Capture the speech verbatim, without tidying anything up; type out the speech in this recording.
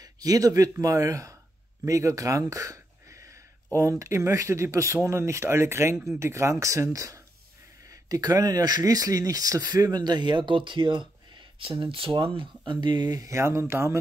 Jeder wird mal mega krank und ich möchte die Personen nicht alle kränken, die krank sind. Die können ja schließlich nichts dafür, wenn der Herrgott hier seinen Zorn an die Herren und Damen